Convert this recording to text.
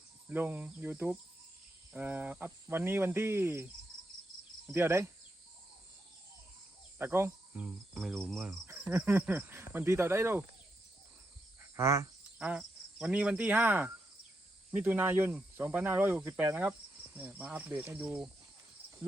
ลง YouTube อัพวันนี้วันที่อะไร ตากล้อง อืมไม่รู้เมื่อ วันที่เท่าไดเรา ฮะ อ่ะวันนี้วันที่ 5 มิถุนายน 2568 นะครับเนี่ยมาอัปเดตให้ดู